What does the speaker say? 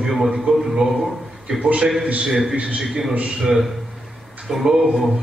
Βιωματικό του λόγο και πώς έκτισε επίσης εκείνος το λόγο.